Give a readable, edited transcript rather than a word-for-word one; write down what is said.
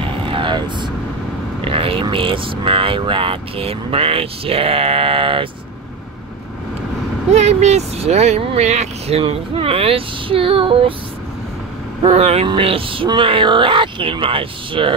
I miss my rock in my shoes. I miss my rock in my shoes. I miss my rock in my shoes.